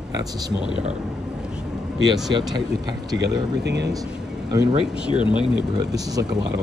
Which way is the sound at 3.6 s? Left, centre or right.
Right.